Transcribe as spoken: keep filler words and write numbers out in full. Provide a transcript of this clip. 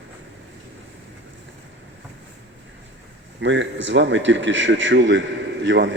Ми з вами тільки що чули Євангеліє.